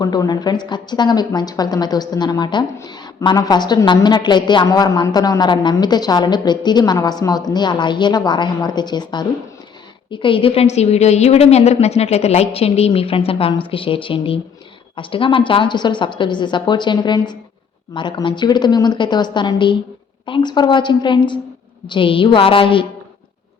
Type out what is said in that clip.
ఉండండి ఫ్రెండ్స్. ఖచ్చితంగా మీకు మంచి ఫలితం అయితే వస్తుందన్నమాట. మనం ఫస్ట్ నమ్మినట్లయితే, అమ్మవారు మనతోనే ఉన్నారని నమ్మితే చాలండి, ప్రతిదీ మన వశం అవుతుంది. అలా అయ్యేలా వారాహి అమ్మవారు అయితే చేస్తారు. ఇక ఇది ఫ్రెండ్స్ ఈ వీడియో. ఈ వీడియో మీ అందరికి నచ్చినట్లయితే లైక్ చేయండి, మీ ఫ్రెండ్స్ అండ్ ఫ్యామిలీస్కి షేర్ చేయండి. ఫస్ట్గా మన ఛానల్ చూసే సబ్స్క్రైబ్ చేసి సపోర్ట్ చేయండి ఫ్రెండ్స్. మరొక మంచి వీడియోతో మీ ముందుకైతే వస్తానండి. Thanks for watching friends. జై వారాహి.